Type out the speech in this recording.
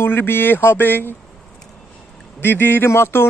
বিয়ে হবে দিদির মতন।